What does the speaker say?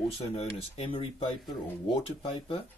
Also known as emery paper or water paper.